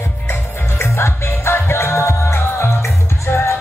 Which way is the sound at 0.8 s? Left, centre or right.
Left.